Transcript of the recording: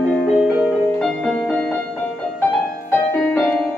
(no speech)